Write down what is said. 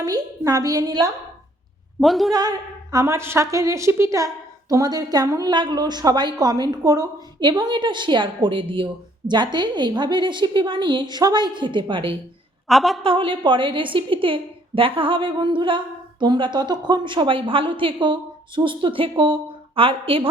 আমি নাবিয়ে নিলাম। বন্ধুরা, আমার শাকের রেসিপিটা তোমাদের কেমন লাগলো সবাই কমেন্ট করো এবং এটা শেয়ার করে দিও, যাতে এইভাবে রেসিপি বানিয়ে সবাই খেতে পারে। আবার তাহলে পরের রেসিপিতে দেখা হবে বন্ধুরা। তোমরা ততক্ষণ সবাই ভালো থেকো, সুস্থ থেকো, আর এভাবে।